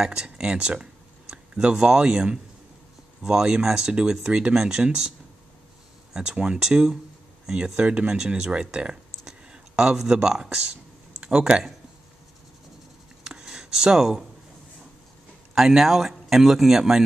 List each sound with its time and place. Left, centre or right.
0.0 s speech: centre
6.1 s speech: centre
13.2 s a sound: centre
15.5 s speech: centre